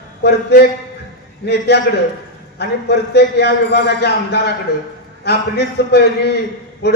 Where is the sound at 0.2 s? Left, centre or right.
Left.